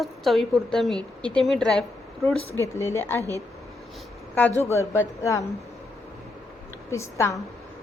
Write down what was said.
चवीपुरतं मीठ. इथे मी ड्रायफ्रूट्स घेतलेले आहेत, काजूगर, बदाम, पिस्ता.